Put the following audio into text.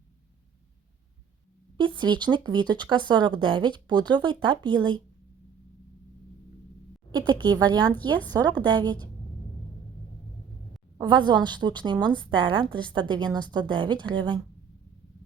Підсвічник квіточка 49, пудровий та білий. І такий варіант є 49. Вазон штучний Монстера 399 гривень.